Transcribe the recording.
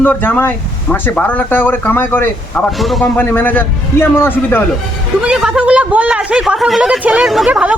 সুন্দর জামাই, মাসে 12 লাখ টাকা করে কামাই করে, আবার টোটো কোম্পানি ম্যানেজার, কি এমন অসুবিধা হলো? তুমি যে কথাগুলো বললা সেই কথাগুলোকে ছেলের মুখে ভালো।